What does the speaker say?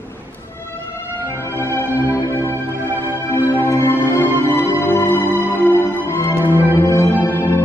(no speech)